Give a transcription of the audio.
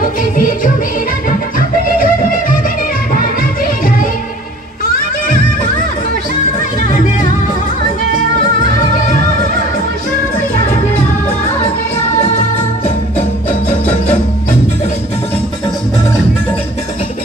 कैसी झूमे राधा, अपनी धुन में मगन राधा नाचे गाए। आज राधा को श्याम याद आ गया, राधा को श्याम याद आ गया।